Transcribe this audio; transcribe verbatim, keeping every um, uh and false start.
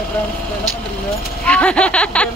Friends, என்ன பண்றீங்க?